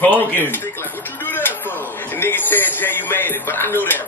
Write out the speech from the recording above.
Talking. Like, what you do that for? And nigga said, Jay, you made it, but I knew that.